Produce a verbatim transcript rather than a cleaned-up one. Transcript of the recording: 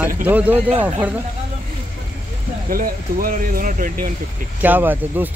दो दो दो ऑफर दो. चलो, तुअर और ये दोनों twenty one fifty. क्या बात है दोस्तों.